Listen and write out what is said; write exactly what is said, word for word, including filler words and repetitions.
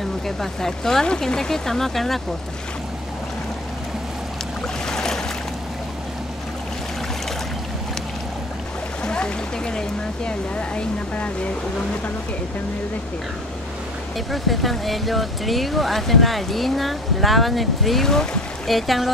Tenemos que pasar. Toda la gente que estamos acá en la costa. No sé si te queréis más hacia allá, hay una para ver dónde para lo que echan el desecho. Ahí procesan ellos trigo, hacen la harina, lavan el trigo, echan los